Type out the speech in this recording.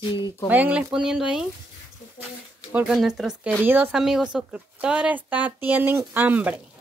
Sí, cómo no. Váyanles poniendo ahí. Porque nuestros queridos amigos suscriptores tienen hambre.